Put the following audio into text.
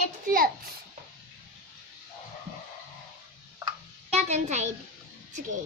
It floats. Get inside. It's okay.